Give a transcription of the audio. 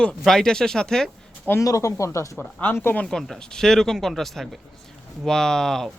Bright অ্যাশের সাথে অন্যরকম contrast করা, আনকমন কন্ট্রাস্ট, সেরকম কন্ট্রাস্ট থাকবে। ওয়াও।